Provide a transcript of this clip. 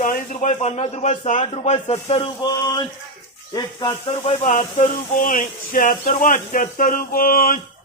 40 रुपये, 50 रुपये, 60 रुपये, 70 रुपये, 71 रुपये, 72 रुपये, 76 रुपये, 78 रुपये.